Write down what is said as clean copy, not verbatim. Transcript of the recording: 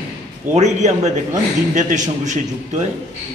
পরে গিয়ে আমরা দেখলাম দিন রাতের সঙ্গে সে যুক্ত হয়।